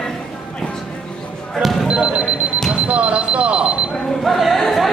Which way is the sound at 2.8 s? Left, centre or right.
Right.